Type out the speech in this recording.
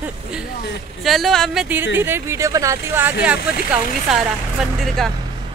चलो अब मैं धीरे धीरे वीडियो बनाती हूँ, आगे आपको दिखाऊंगी सारा मंदिर का।